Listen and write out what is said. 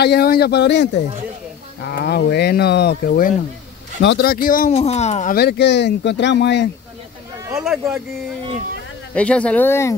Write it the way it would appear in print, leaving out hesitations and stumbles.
Ah, ya van ya para Oriente. Ah, bueno, qué bueno. Nosotros aquí vamos a ver qué encontramos ahí. Hola, Guaqui. Ellos saluden.